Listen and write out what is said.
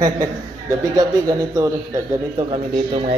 Gabi-gabi ganito kami dito mga.